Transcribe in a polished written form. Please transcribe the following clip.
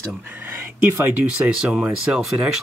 If I do say so myself, it actually